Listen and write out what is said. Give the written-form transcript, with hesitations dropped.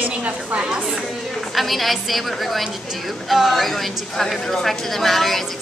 Beginning of class? I mean, I say what we're going to do and what we're going to cover, but the fact of the matter is